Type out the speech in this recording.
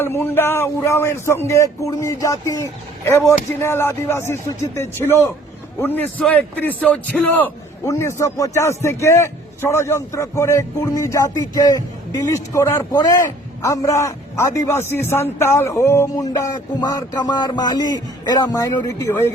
মুন্ডা উরাওয়ের সঙ্গে কুর্মী জাতি এবরজিনাল আদিবাসী সূচিতে ছিল, 1931-এও ছিল। 1950 থেকে ষড়যন্ত্র করে কুর্মী জাতিকে ডিলিস্ট করার পরে আমরা আদিবাসী সান্তাল, হো, মুন্ডা, কুমার, কামার, মালি এরা মাইনরিটি হয়ে।